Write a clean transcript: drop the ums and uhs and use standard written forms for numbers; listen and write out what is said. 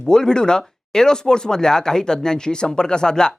बोलभिडूनं एरोस्पोर्ट्समधल्या काही तज्ज्ञांशी संपर्क साधला.